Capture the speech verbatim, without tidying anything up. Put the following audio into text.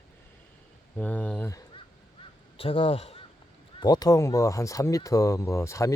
어, 제가 보통 뭐 한 삼 미터 뭐 사 미터.